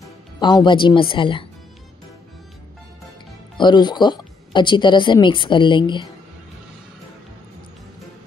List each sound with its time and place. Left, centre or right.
0.4 s speech: centre
3.5 s speech: centre